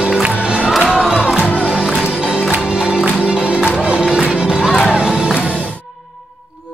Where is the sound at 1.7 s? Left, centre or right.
Right.